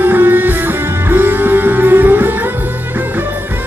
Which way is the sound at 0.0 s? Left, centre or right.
Right.